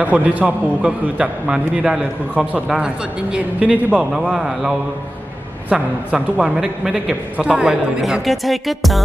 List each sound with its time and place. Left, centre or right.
0.0 s a man's voice: centre
8.0 s speech: centre